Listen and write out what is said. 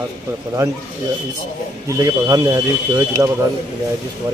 प्रधान इस जिले के प्रधान न्यायाधीश जो है जिला प्रधान न्यायाधीश हमारे।